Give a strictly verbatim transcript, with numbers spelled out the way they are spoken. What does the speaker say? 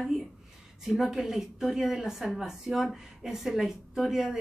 Sino que es la historia de la salvación, es la historia de